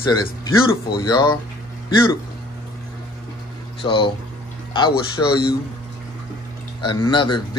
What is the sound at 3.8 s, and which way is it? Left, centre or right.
Speech, centre.